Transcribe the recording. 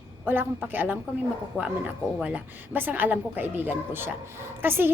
Wala akong pakialam kung may makukuha man ako o wala. Basta ang alam ko, kaibigan ko siya. Kasi